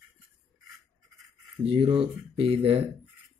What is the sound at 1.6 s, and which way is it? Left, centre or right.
Speech, right.